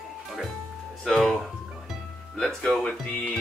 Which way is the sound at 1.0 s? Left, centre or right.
Centre.